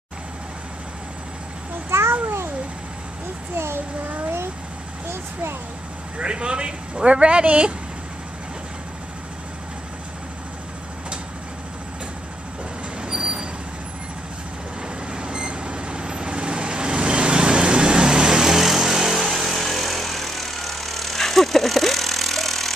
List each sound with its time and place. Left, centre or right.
1.9 s babbling: right
2.2 s babbling: right
3.5 s a child's voice: right
6.1 s speech: right
13.0 s vehicle: right
14.8 s vehicle: right; by 22.8 s centre